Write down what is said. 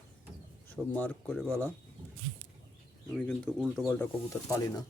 সব মার্ক করে পালা। আমি কিন্তু উল্টো পাল্টা কবুতর পালি না।